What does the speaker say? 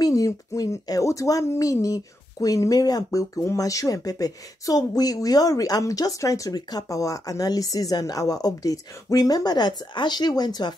Mean Queen, ó ti wá mean Queen Mariam pé okay, òun máa show and pepper. So I'm just trying to recap our analysis and our update. Remember that Ashley went to her.